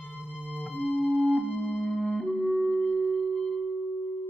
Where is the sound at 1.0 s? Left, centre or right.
Left.